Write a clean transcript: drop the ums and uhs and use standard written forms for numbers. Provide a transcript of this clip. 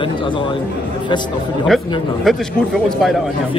Also ein Fest auch für die Hopfenjünger. Hört sich gut für uns beide an. Ja.